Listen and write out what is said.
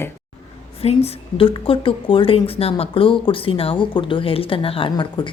Friends, ದುಡ್ಡು ಕೊಟ್ಟು cold ಡ್ರಿಂಕ್ಸ್ನ ಮಕ್ಕಳು ಕುಡಿಸಿ ನಾವು ಕುಡಿದು ಹೆಲ್ತನ್ನು ಹಾಳು ಮಾಡ್ಕೊಳ್ತೀವಿ.